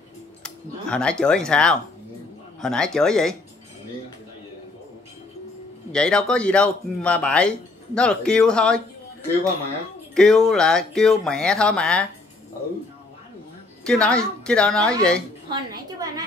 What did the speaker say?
Hồi nãy chửi làm sao? Hồi nãy chửi gì? Vậy đâu có gì đâu mà bậy. Nó là kêu thôi. Kêu thôi mà. Kêu là kêu mẹ thôi mà. Ừ. Chứ đâu nói gì. Hồi nãy chú ba nói.